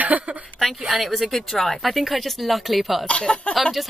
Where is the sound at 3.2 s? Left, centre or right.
Left.